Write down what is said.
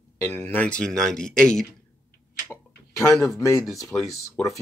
In 1998, kind of made this place what a few